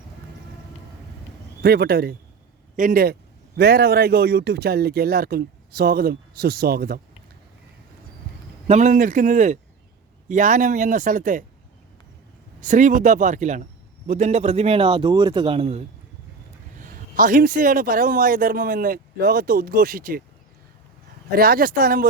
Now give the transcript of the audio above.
പ്രിയപ്പെട്ടവരെ, എന്റെ where ever I go YouTube ചാനലിലേക്ക് എല്ലാവർക്കും സ്വാഗതം, സുസ്വാഗതം. നമ്മൾ നിൽക്കുന്നത് യാനം എന്ന സ്ഥലത്തെ ശ്രീബുദ്ധ പാർക്കിലാണ്. ബുദ്ധന്റെ പ്രതിമയാണ് ആ ദൂരത്ത് കാണുന്നത്. അഹിംസയാണ് പരമമായ ധർമ്മമെന്ന് ലോകത്ത് ഉദ്ഘോഷിച്ച് രാജസ്ഥാനം.